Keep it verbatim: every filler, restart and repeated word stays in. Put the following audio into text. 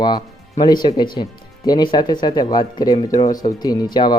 મળી શકે છે. તેની સાથે સાથે વાત કરીએ મિત્રો, સૌથી નીચા.